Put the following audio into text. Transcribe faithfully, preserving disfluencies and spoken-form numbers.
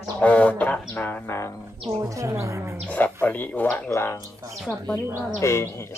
โภชนานัง โภชนานัง สัปปริวะลัง สัปปริวารัง เอหิ